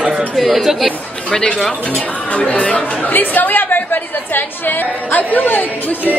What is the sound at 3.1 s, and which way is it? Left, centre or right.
A woman's voice, left.